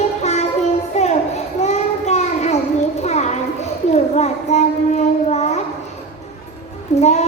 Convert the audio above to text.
พระภิกษุเริ่มการอธิษฐานอยู่ประจำในวัด ได้